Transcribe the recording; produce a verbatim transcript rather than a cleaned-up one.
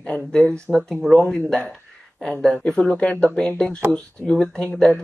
And there is nothing wrong in that. And uh, if you look at the paintings, you, you will think that.